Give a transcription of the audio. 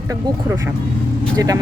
একটা গোখরো সাপ, যেটা।